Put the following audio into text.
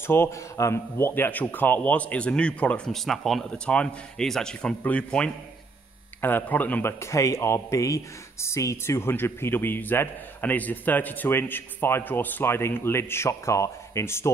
Tour, what the actual cart was. It was a new product from Snap-on at the time. It is actually from Blue Point. Product number KRB C200PWZ, and it is a 32-inch 5-drawer sliding lid shop cart in store.